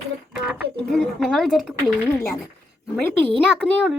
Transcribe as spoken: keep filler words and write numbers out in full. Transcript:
ഇത് നിങ്ങൾ വിചാരിക്കും ക്ലീൻ ഇല്ലാന്ന്. നമ്മൾ ക്ലീൻ ആക്കുന്നേ ഉള്ളൂ.